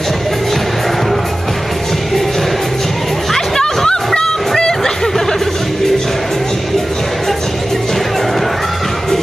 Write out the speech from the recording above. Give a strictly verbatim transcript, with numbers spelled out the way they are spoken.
Ah, je suis en grand plan en plus.